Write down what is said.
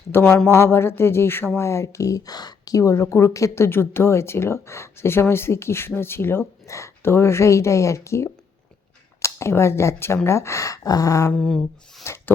তোমার মহাভারতে যেই সময় আর কি, কী বলবো, কুরুক্ষেত্র যুদ্ধ হয়েছিল, সে সময় শ্রীকৃষ্ণ ছিল, তো সেইটাই আর কি। এবার যাচ্ছি আমরা। তো।